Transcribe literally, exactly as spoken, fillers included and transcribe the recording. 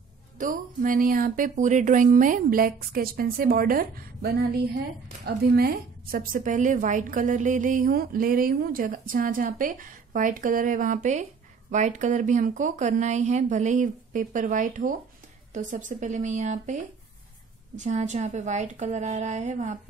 तो मैंने यहाँ पे पूरे ड्राइंग में black sketch pen से बॉर्डर बना ली है। अभी मैं सबसे पहले वाइट कलर ले रही हूँ ले रही हूँ जहाँ जहाँ पे वाइट कलर है वहाँ पे वाइट कलर भी हमको करना ही है, भले ही पेपर वाइट हो। तो सबसे पहले मैं यहाँ पे जहाँ जहाँ पे वाइट कलर आ रहा है वहाँ।